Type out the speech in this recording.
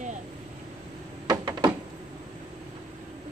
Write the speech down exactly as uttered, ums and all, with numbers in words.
Yeah.